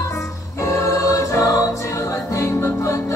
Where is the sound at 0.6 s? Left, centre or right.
Left.